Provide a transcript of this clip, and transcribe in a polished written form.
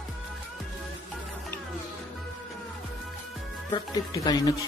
प्रत्येक ठिकाणी नक्षी.